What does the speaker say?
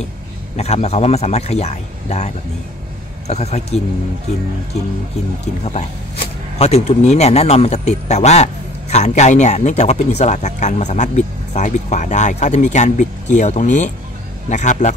นะครับหมายความว่ามันสามารถขยายได้แบบนี้ ก็ค่อยๆกินกินกินกินกินเข้าไป พอถึงจุดนี้เนี่ยแน่นอนมันจะติดแต่ว่าขากรรไกรเนี่ยเนื่องจากว่าเป็นอิสระจากกันมันสามารถบิดซ้ายบิดขวาได้เขาจะมีการบิดเกลียวตรงนี้ นะครับแล้ว